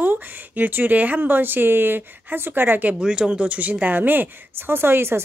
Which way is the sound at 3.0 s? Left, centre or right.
Centre.